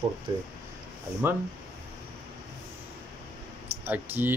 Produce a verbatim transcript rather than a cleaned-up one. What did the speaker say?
Transporte alemán. Aquí.